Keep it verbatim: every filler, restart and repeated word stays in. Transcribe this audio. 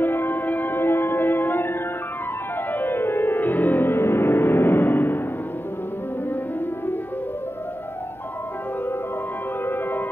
(no speech)